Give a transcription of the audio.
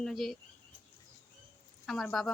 যে আমার বাবা।